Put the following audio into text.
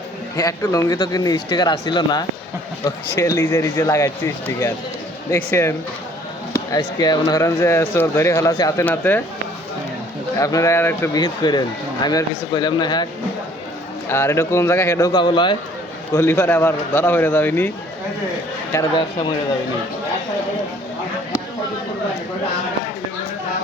একটু লুঙ্গি তো কিন্তু স্টিকার আসিল না, সে নিজে নিজে লাগাচ্ছে স্টিকার। দেখছেন আজকে মনে করেন যে চোর ধরে ফেলাছে হাতে নাতে। আপনারা আর একটু বিহিত করেন, আমি আর কিছু কইলাম না। হ্যাঁ, আর এটা কোন জায়গায় হেডেও কাবল হয় কলিবার আবার ধরা হয়ে যাবেনি, তার ব্যবসা মরে যাবেনি।